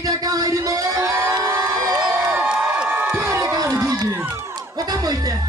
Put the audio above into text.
Kawairimu. Twende kazi DJ. Ũkamũite.